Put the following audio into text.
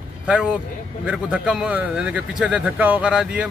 खैर वो मेरे को धक्का यानी कि पीछे से धक्का वगैरह दिए।